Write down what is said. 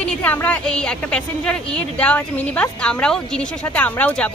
নিতে আমরা এই একটা প্যাসেঞ্জার ইয়ে দেওয়া হয়েছে মিনি বাস, আমরাও জিনিসের সাথে আমরাও যাব।